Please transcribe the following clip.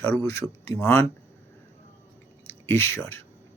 সর্বশক্তিমান ঈশ্বর।